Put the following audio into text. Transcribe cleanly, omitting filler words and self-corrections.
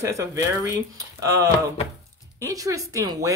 Has a very interesting way.